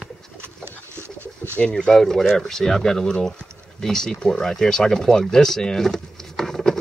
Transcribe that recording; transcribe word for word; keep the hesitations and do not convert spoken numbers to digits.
in your boat or whatever. See, I've got a little D C port right there, so I can plug this in.